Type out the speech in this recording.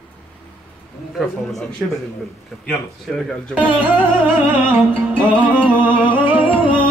كفو بالعافية. شبه. يلا. شيك على الجو.